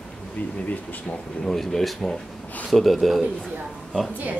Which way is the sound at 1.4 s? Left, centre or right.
Centre.